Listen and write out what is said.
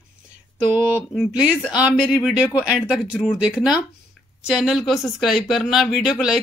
तो प्लीज़ आप मेरी वीडियो को एंड तक जरूर देखना, चैनल को सब्सक्राइब करना, वीडियो को लाइक।